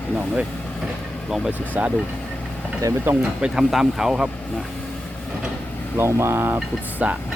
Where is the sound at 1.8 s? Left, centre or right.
Right.